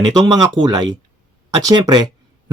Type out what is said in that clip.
Ganitong mga kulay at syempre,